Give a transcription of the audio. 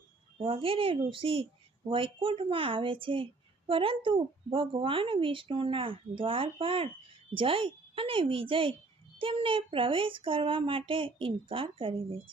વગેરે ઋષિ વૈકુંઠમાં આવે છે, પરંતુ ભગવાન વિષ્ણુના દ્વારપાળ જય અને વિજય તેમને પ્રવેશ કરવા માટે ઇનકાર કરી દે છે.